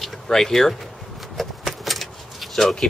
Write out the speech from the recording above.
right here. So keep